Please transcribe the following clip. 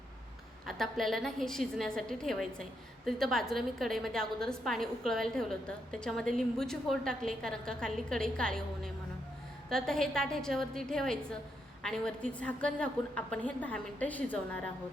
आता आपल्याला ना हे शिजण्यासाठी ठेवायचं आहे. तर इथं बाजूला मी कढईमध्ये अगोदरच पाणी उकळवायला ठेवलं होतं, त्याच्यामध्ये लिंबूची फोड टाकले, कारण का खाली कढई काळी होऊ नये म्हणून. तर आता हे ताट ह्याच्यावरती ठेवायचं आणि वरती झाकण झाकून आपण हे 10 मिनटं शिजवणार आहोत.